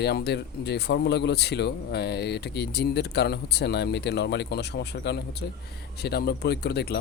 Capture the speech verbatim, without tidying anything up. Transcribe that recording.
আমাদের যে ফর্মুলাগুলো ছিল, এটা কি জিনদের কারণে হচ্ছে না এমনিতে নর্মালি কোনো সমস্যার কারণে হচ্ছে, সেটা আমরা প্রয়োগ করে দেখলাম।